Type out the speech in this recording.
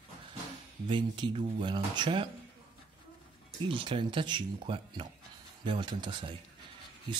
22 non c'è, il 35 no, abbiamo il 36, il